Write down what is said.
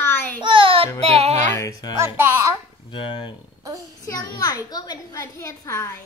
ย เป็นประเทศไทยใช่ หมดแล้ว ใช่ เชียงใหม่ก็เป็นประเทศไทย